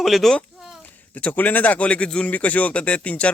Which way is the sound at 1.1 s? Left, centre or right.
Left.